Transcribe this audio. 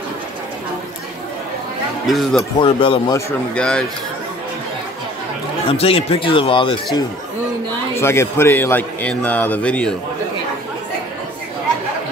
This is the portobello mushroom, guys. I'm taking pictures of all this too. Oh, nice. So I can put it in the video. Okay.